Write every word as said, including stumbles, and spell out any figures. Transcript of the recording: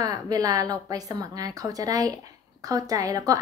เวลาเราไปสมัครงานเขาจะได้เข้าใจแล้วก็